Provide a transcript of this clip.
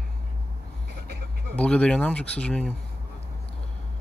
Благодаря нам же, к сожалению.